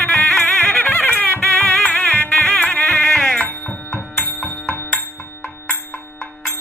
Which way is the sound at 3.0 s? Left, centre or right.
Centre.